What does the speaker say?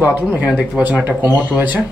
Bathroom, এখানে দেখতে পাচ্ছেন একটা কোমোড রয়েছে।